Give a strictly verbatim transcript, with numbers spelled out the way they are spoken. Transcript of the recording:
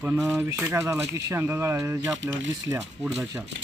पण अं, विषय काय झाला की शेंगा गळाल्या ज्या आपल्याला दिसल्या उडदाच्या.